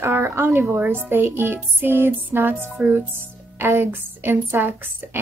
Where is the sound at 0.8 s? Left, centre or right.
Right.